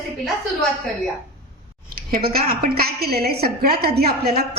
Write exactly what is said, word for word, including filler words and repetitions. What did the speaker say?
रेसिपीला सुरुवात करूया. हे बघा, आपण काय केलेलं आहे, सगळ्यात आधी आपल्याला.